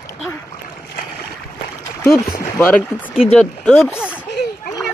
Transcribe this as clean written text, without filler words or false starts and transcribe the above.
Oops, parang Tatsuki dyan. Oops.